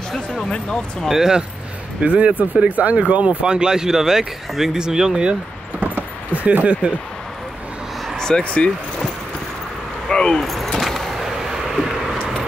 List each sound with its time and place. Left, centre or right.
0.1 s speech: centre
1.0 s speech: centre
2.0 s speech: right
3.4 s speech: right
5.8 s vehicle: right
8.2 s a sound: centre
8.5 s speech: left
10.0 s keys jangling: left
10.4 s keys jangling: centre
10.8 s vehicle: centre
11.1 s vehicle: centre